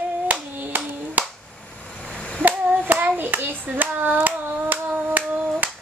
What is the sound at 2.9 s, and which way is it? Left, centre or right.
Hands, right.